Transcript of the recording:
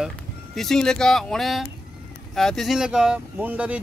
ᱛᱤᱥᱤᱝ ᱞᱮᱠᱟ ᱚᱬᱮ, ᱛᱤᱥᱤᱝ ᱞᱮᱠᱟ ᱢᱩᱱᱰᱟᱨᱤ।